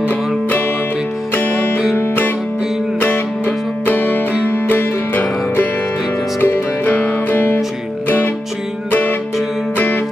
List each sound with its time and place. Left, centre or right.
0.0 s music: left
9.8 s music: left